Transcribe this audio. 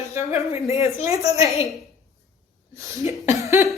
वर्षभर मी नेसलीच नाही.